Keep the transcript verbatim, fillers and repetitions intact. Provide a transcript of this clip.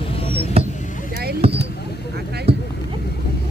Ya, Eli. Acá.